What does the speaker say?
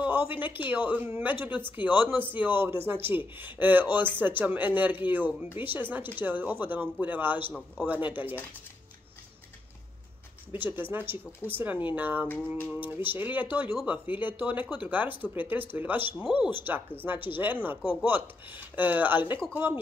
Ovi neki međuljudski odnosi ovdje, znači osjećam energiju, više znači će ovo da vam bude važno ove nedelje. Bićete znači fokusirani na više, ili je to ljubav, ili je to neko drugarstvo, prijateljstvo, ili vaš muž čak, znači žena, kogod, ali neko ko vam